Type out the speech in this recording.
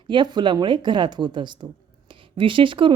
या फुलामुळे घरात होत असतो. विशेष करून.